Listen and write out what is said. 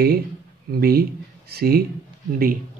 A B C D।